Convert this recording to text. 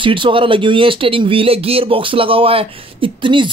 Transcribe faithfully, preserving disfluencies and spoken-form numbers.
Seats वगैरह लगी हुई है, स्टीयरिंग व्हील है, गियर बॉक्स लगा हुआ है, इतनी।